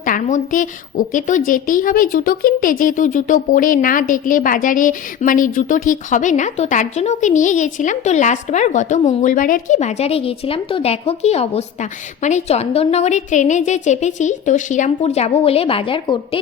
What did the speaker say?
তার মধ্যে ওকে তো যেতেই হবে জুতো কিনতে, যেহেতু জুতো পরে না দেখলে বাজারে মানে জুতো ঠিক হবে না, তো তার জন্য ওকে নিয়ে গিয়েছিলাম। তো লাস্টবার গত মঙ্গলবারে আর কি বাজারে গিয়েছিলাম। তো দেখো কি অবস্থা, মানে চন্দননগরের ট্রেনে যে চেপেছি তো শ্রীরামপুর যাব বলে বাজার করতে।